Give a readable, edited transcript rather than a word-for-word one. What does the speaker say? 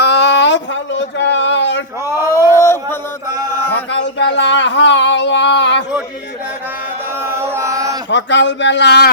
ভালো যার, সব ভালো। সকালবেলা হাওয়া, কোটি টাকা দেওয়া। সকালবেলা।